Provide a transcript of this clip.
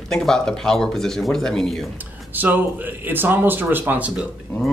Think about the power position. What does that mean to you? So it's almost a responsibility.